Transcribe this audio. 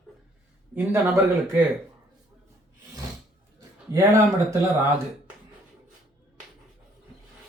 இந்த நபர்களுக்கு ஏழாம் இடத்துல ராகு.